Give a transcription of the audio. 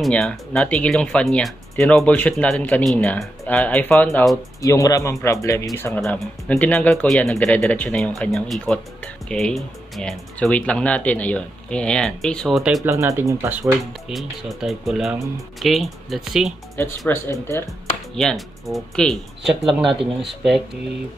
Niya, natigil yung fan niya. Tinroubleshoot natin kanina. I found out yung RAM ang problem, yung isang RAM. Nung tinanggal ko yan, nagdire-diretso na yung kanyang ikot. Okay, ayan. So wait lang natin, ayun. Okay, ayan. Okay, so type lang natin yung password. Okay, so type ko lang. Okay, let's see. Let's press enter. Yan. Okay. Check lang natin yung spec. Okay.